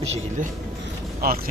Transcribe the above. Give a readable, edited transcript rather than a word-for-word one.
Bir şekilde arkaya.